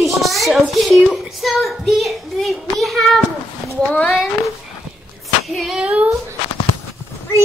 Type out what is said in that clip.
She's just so cute. So we have 1, 2, 3.